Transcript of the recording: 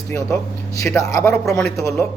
নিহত, সেটা আবারও প্রমাণিত হলো।